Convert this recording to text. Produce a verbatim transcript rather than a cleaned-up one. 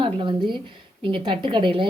வந்து நீங்கள் தட்டுக்கடையில்.